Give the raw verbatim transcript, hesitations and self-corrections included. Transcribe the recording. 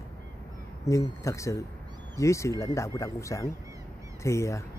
Nhưng thật sự dưới sự lãnh đạo của Đảng Cộng sản thì.